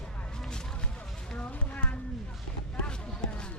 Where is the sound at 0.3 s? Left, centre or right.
Centre.